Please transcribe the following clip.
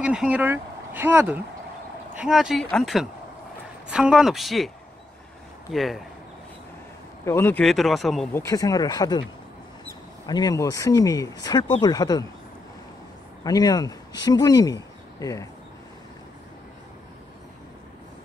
행위를 행하든 행하지 않든 상관없이, 예, 어느 교회에 들어가서 뭐 목회 생활을 하든 아니면 뭐 스님이 설법을 하든 아니면 신부님이, 예,